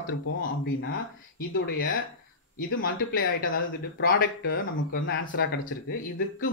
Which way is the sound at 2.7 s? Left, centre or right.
Left.